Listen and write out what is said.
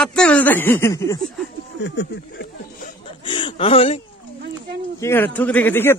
के गरेर थुक्दिएको थिएँ।